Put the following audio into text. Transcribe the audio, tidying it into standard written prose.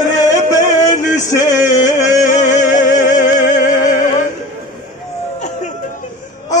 Ban से।